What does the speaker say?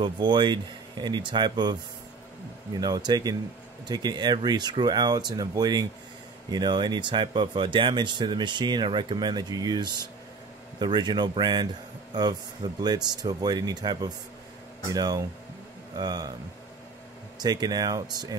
Avoid any type of, you know, taking every screw out and avoiding, you know, any type of damage to the machine. I recommend that you use the original brand of the Blitz to avoid any type of, you know, taking out.